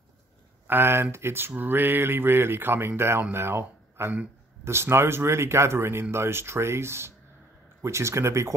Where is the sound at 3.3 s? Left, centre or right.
Right.